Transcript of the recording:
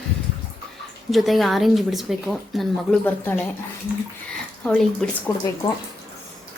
ಜೊತೆಗೆ ಆರೆಂಜ್ ಬಿಡಿಸ್ಬೇಕು. ನನ್ನ ಮಗಳು ಬರ್ತಾಳೆ, ಅವಳಿಗೆ ಬಿಡಿಸ್ಕೊಡ್ಬೇಕು.